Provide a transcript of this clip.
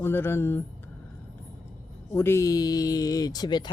오늘은 우리 집에.